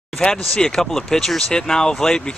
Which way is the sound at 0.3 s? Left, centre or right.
Centre.